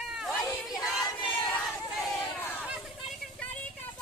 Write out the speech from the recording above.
वही बिहार में राज करेगा। सरकारी कर्मचारी का।